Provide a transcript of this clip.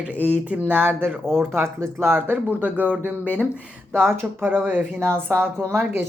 Eğitimlerdir, ortaklıklardır. Burada gördüğüm benim daha çok para ve finansal konular.